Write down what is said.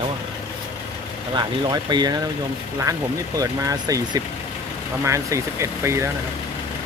แล้วอะ ตลาดนี้100 ปีแล้วนะท่านผู้ชม ร้านผมนี่เปิดมา 40 ประมาณ 41 ปีแล้วนะครับ